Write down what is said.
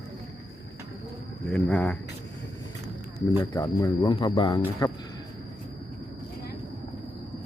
เดินมา บรรยากาศเมืองหลวงพระบางนะครับ